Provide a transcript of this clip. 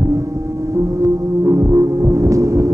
(no speech)